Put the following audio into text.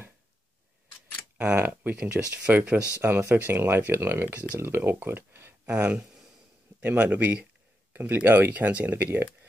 We can just focus. I'm focusing on LiveView at the moment because it's a little bit awkward. It might not be completely. Oh, you can see in the video.